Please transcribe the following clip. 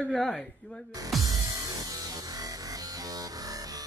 Be alright. You might be.